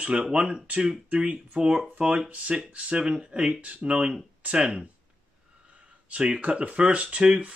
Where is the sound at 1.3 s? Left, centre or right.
Right.